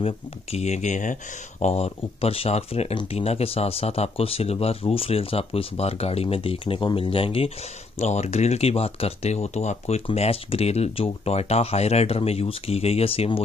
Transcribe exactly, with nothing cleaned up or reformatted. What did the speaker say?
में किए गए हैं और ऊपर shark fin antenna के साथ साथ आपको silver roof rails आपको इस बार गाड़ी में देखने को मिल जाएंगी। और ग्रिल की बात करते हो तो आपको एक मैश ग्रिल जो Toyota high rider में यूज़ की गई है, सेम वो।